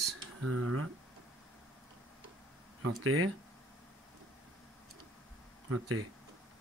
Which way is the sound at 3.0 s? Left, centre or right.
Right.